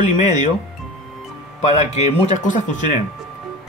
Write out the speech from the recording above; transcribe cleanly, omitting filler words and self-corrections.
Y medio para que muchas cosas funcionen.